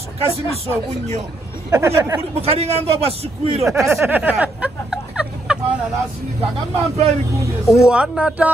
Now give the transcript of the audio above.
Kasinisa obunnyo. Obunnyo bukalinga ng'obwa sikwiro kasinika. Mwana n'asinika agamba mpa ebigundi. Wanata.